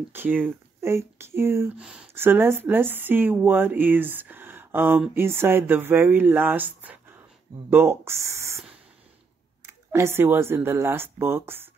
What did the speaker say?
Thank you. Thank you. So let's see what is inside the very last box. Let's see what's in the last box.